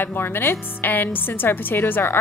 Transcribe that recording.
More minutes, and since our potatoes are